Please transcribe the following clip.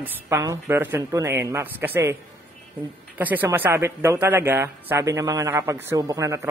Pang version 2 na NMAX kasi sumasabit daw talaga, sabi ng mga nakapagsubok na.